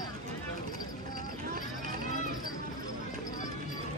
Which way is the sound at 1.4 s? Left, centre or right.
Right.